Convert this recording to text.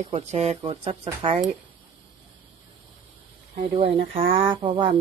กดแชร์กด Subscribe ให้ด้วยนะคะ เพราะว่า